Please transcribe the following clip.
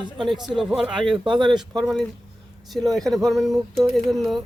অনেক ছিল, আগে বাজারে ফরমালিন ছিল, এখানে ফরমালিন মুক্ত, এজন্য।